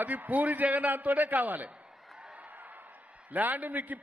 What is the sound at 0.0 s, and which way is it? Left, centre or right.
A man's voice, right.